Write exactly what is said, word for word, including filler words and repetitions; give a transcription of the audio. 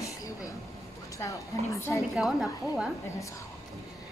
Sawa, kwani Sasa nikaona poa.